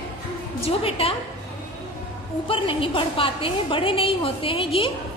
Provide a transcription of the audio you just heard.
जो बेटा ऊपर नहीं बढ़ पाते हैं, बड़े नहीं होते हैं, ये।